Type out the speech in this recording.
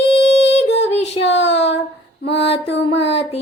ಗವಿಷ ಮಾತು.